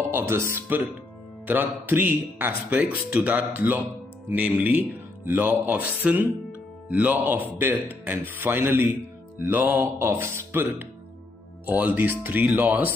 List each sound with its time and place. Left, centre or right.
0.1 s speech: right